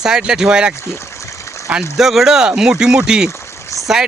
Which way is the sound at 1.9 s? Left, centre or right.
Centre.